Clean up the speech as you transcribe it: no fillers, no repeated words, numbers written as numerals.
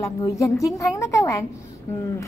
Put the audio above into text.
Là người giành chiến thắng đó các bạn.